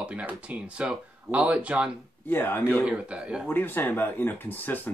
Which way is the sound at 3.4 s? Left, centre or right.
Left.